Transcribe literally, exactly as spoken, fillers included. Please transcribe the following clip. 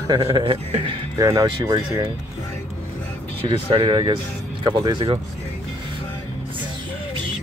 Yeah, now she works here. She just started, I guess, a couple days ago.